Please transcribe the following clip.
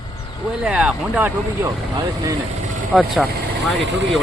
ઓલે હોન્ડા ઠોકી ગયો ભાવેશ ને એને. અચ્છા. મારી ઠોકી ગયો.